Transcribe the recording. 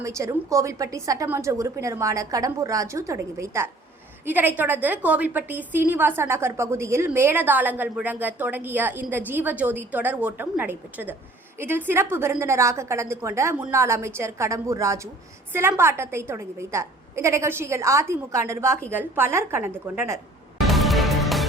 அமைச்சரும் கோவில்பட்டி சட்டமன்ற உறுப்பினருமான கடம்பூர் ராஜு தொடங்கி வைத்தார். இதனைத் தொடர்ந்து கோவில்பட்டி சீனிவாசா நகர் பகுதியில் மேளதாளங்கள் முழங்க தொடங்கிய இந்த ஜீவஜோதி தொடர் ஓட்டம் நடைபெற்றது. இதில் சிறப்பு விருந்தினராக கலந்து கொண்ட முன்னாள் அமைச்சர் கடம்பூர் ராஜு சிலம்பாட்டத்தை தொடங்கி வைத்தார். இந்த நிகழ்ச்சியில் அதிமுக நிர்வாகிகள் பலர் கலந்து கொண்டனர்.